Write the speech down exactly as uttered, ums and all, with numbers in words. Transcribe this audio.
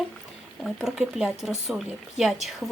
Прокиплять в розсолі п'ять хвилин.